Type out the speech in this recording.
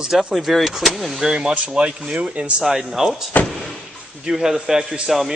It's definitely very clean and very much like new inside and out. You do have the factory style mirror.